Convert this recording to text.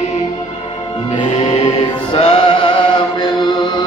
நேசமில்.